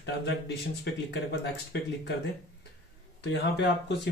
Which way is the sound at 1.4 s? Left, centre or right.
Left.